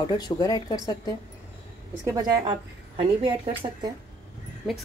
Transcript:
Powder sugar add कर सकते हैं। इसके बजाय आप हनी भी ऐड कर सकते हैं। मिक्स।